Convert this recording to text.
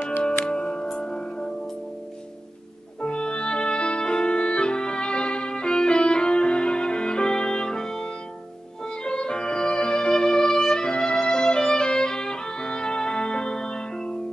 (no speech)